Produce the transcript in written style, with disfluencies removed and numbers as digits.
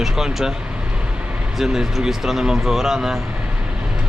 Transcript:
Już kończę. Z jednej i z drugiej strony mam wyorane.